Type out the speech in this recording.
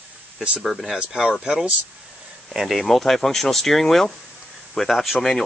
This Suburban has power pedals and a multifunctional steering wheel with optional manual.